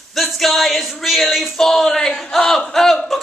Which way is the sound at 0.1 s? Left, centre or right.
Centre.